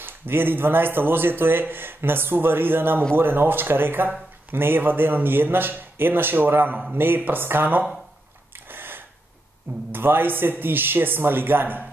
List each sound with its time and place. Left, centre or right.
0.0 s speech: right
8.6 s a sound: right
9.9 s speech: right